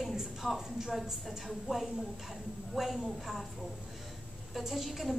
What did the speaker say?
Apart from drugs that are way more potent, way more powerful. But as you can